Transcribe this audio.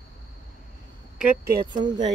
Капец, ну дай.